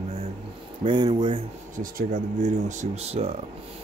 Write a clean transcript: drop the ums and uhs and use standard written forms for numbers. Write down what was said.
Man. But anyway, just check out the video and see what's up.